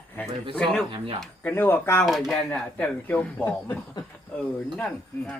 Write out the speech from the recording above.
ไปซ่อมแหมอย่า ก็นึกว่าก้าวไว้ยันน่ะ แต่มันเขี้ยวป๋อม เออ นั่น